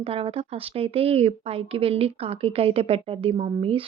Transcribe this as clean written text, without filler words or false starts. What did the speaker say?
తర్వాత ఫస్ట్ అయితే పైకి వెళ్ళి కాకికి అయితే పెట్టద్ది మమ్మీ.